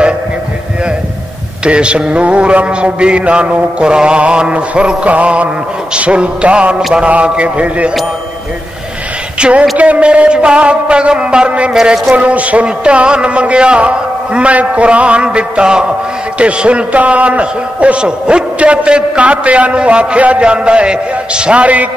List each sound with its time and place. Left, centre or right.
1.6 s mantra: right
5.9 s a man's voice: right
9.4 s a man's voice: right
9.8 s mantra: right
11.7 s a man's voice: centre
12.2 s a man's voice: right
12.6 s mantra: right
16.3 s a man's voice: right